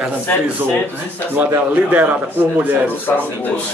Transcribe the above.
Fernando frisou, numa dela liderada por mulheres.